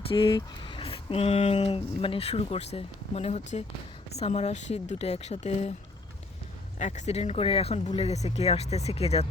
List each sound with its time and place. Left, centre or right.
0.1 s speech: left
6.7 s speech: left